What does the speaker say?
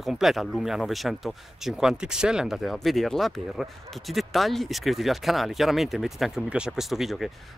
Completa Lumia 950 XL, andate a vederla per tutti i dettagli, iscrivetevi al canale, chiaramente mettete anche un mi piace a questo video che